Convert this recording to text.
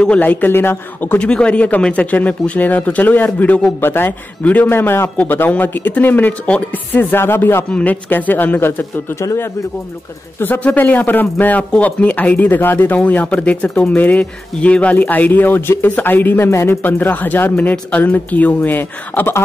को लाइक कर लेना और कुछ भी क्वेरी है कमेंट सेक्शन में पूछ लेना। तो चलो यार वीडियो को बताएं। वीडियो में मैं आपको बताऊंगा कि इतने मिनट्स और इससे ज्यादा भी आप मिनट्स कैसे अर्न कर सकते हो। तो चलो यार वीडियो को हम लोग करते हैं। तो सबसे पहले यहाँ पर मैं आपको अपनी आईडी दिखा देता हूँ। यहाँ पर देख सकते हो मेरे ये वाली आईडी है और इस आईडी में मैंने 15,000 मिनट्स अर्न किए हुए हैं। अब।